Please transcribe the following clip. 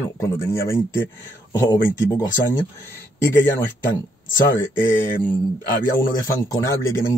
Cuando tenía 20 o 20 y pocos años, y que ya no están, ¿sabes? Había uno de Fanconable que me